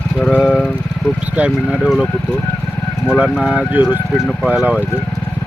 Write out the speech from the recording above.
तर खूप stamina develop होतो. मुलांना झिरो स्पीडनं पळायला लावायचं.